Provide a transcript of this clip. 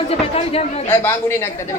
એ બાંગુ નહીં નાખતા તમે.